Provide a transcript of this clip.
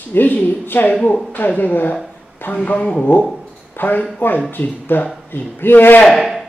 也许下一步在这个潘公湖拍外景的影片。